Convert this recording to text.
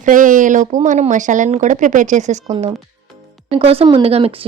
Fry అయ్యేలోపు మనం మసాలాను కూడా ప్రిపేర్ చేసేసుకుందాం. దీనికోసం ముందుగా మిక్సీ